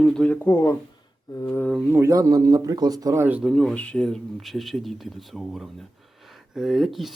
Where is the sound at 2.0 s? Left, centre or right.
Right.